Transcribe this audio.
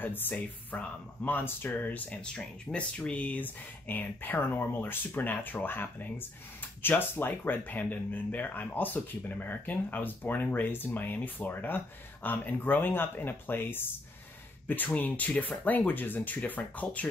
Safe from monsters and strange mysteries and paranormal or supernatural happenings. Just like Red Panda and Moonbear, I'm also Cuban American. I was born and raised in Miami, Florida, and growing up in a place between two different languages and two different cultures.